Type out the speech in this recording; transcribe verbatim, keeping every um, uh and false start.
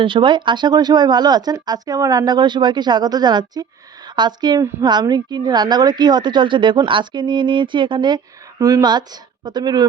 সবাই? আশা করি সবাই ভালো আছেন। আজকে আমার রান্নাঘরে সবাইকে স্বাগত জানাচ্ছি। আজকে আমি কি রান্নাঘরে কি হতে চলছে দেখুন। আজকে নিয়ে নিয়েছি এখানে রুই মাছ। প্রথমে রুই।